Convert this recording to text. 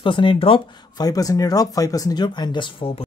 Percentage drop, 5% drop, 5% drop, and just 4.